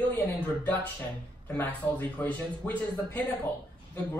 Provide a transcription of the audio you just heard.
Really an introduction to Maxwell's equations, which is the pinnacle, the